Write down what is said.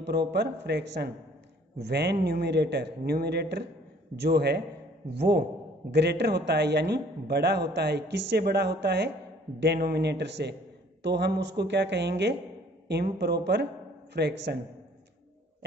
Improper fraction when numerator जो है वो ग्रेटर होता है यानी बड़ा होता है, किससे बड़ा होता है? डेनोमिनेटर से, तो हम उसको क्या कहेंगे? Improper fraction.